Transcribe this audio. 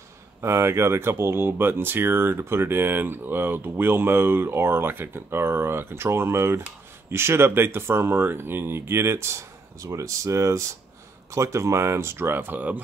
I got a couple of little buttons here to put it in the wheel mode or like a controller mode. You should update the firmware and you get it, is what it says. Collective Minds DriveHub.